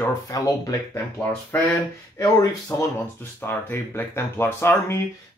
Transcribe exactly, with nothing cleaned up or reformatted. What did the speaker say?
Your fellow Black Templars fan, or if someone wants to start a Black Templars army.